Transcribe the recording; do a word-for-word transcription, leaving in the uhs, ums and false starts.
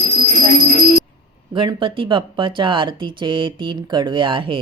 गणपती बाप्पाच्या आरतीचे तीन कडवे आहेत.